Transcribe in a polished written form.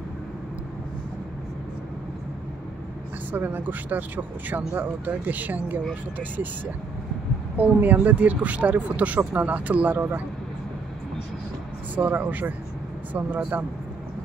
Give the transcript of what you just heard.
Особенно quşlar çox uçanda orada qəşəng olur fotosessiya. Olmayanda deyir quşları Photoshopla atırlar ora. Sonra уже sonradan.